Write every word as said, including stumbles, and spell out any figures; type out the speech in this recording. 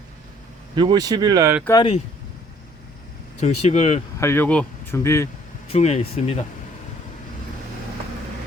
유월 십 일 날 까리 정식을 하려고 준비 중에 있습니다.